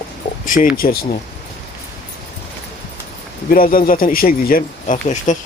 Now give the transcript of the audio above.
Şeyin içerisine. Birazdan zaten işe gideceğim arkadaşlar.